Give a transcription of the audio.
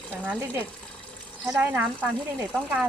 จากนั้นเด็กๆ ถ้าได้น้ำตามที่เด็กๆต้องการ